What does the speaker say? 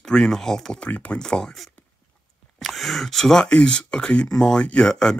3.5 or 3.5. So that is, okay, my,